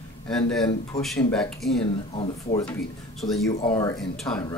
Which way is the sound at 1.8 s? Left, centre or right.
Centre.